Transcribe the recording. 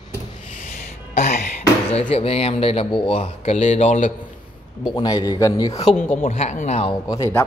Để giới thiệu với anh em, đây là bộ cờ lê đo lực. Bộ này thì gần như không có một hãng nào có thể đáp.